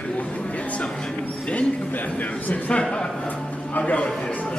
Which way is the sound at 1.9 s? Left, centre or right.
Left.